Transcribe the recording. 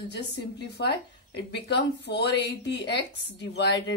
Just simplify, it become 480x divided